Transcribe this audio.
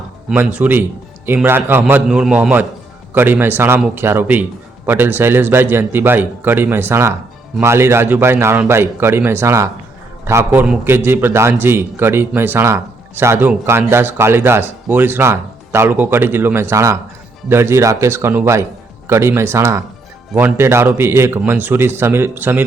મંસૂરી ઇમરાન અહમદ નૂર મોહમ્મદ, કડી મહેસાણા મુખ્ય આરોપી. પટેલ શૈલેષભાઈ જયંતિભાઈ, કડી મહેસાણા. માલી રાજુભાઈ નારણભાઈ, કડી મહેસાણા. ઠાકોર મુકેશજી પ્રધાનજી, કડી મહેસાણા. સાધુ કાનદાસ કાલિદાસ, બોરીસણા, તાલુકો કડી, જિલ્લો મહેસાણા. દરજી રાકેશ કનુભાઈ, કડી મહેસાણા. વોન્ટેડ આરોપી 1 મંસૂરી સમીર.